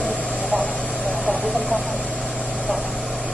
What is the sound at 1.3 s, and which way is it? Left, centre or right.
Vehicle, right.